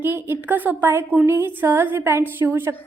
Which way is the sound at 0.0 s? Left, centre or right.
Right.